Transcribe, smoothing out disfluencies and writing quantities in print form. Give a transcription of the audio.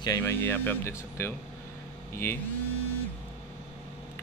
IMEI यहाँ पे आप देख सकते हो ये।